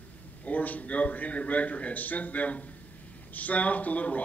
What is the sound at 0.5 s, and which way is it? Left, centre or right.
Speech, left.